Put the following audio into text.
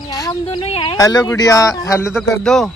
हम दोनों ही आए। हेलो गुड़िया, हेलो तो कर दो।